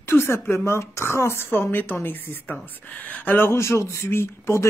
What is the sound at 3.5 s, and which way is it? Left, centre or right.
Speech, left.